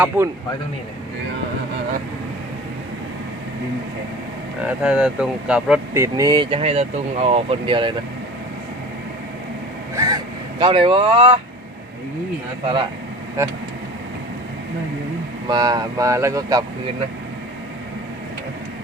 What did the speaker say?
ปุ่น ถอยตรงนี้เลย ดินแข็ง ถ้าตาตุงกลับรถติดนี้จะให้ตาตุงเอาออกคนเดียวเลยนะ กลับเลยวะ นี่ สาระ น่าเยอะ มาแล้วก็กลับคืนนะ